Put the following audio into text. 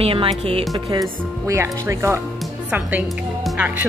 Me and Mikey, because we actually got something actually.